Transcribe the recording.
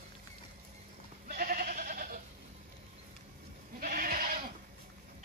(no speech)